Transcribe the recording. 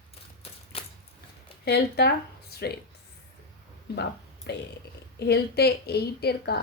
হেলথা stress, বাপরে, হেলথে 8-এর card.